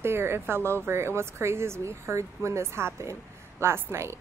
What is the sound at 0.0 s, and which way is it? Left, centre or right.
Speech, right.